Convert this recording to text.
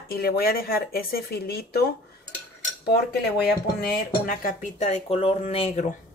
Y le voy a dejar ese filito porque le voy a poner una capita de color negro.